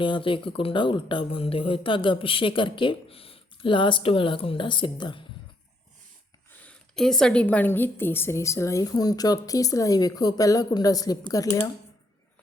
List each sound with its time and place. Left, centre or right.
0.0 s speech: centre
6.7 s a woman's voice: centre